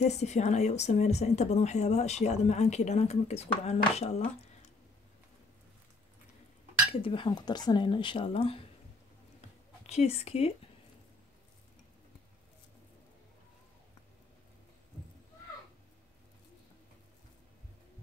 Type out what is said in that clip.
Taste fiican ayay u sameynaysaa inta badan waxyaabaha ashyaada macaankii dhanaanka markay isku dhacaan, maasha Allah. Kadib waxaan ku darsanaynaa insha Allah cheese-kii.